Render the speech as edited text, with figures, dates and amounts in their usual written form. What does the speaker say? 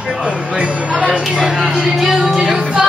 How about you? Did you